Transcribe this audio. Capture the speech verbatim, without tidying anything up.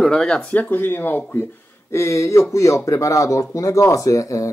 Allora ragazzi, eccoci di nuovo qui. E io qui ho preparato alcune cose, eh,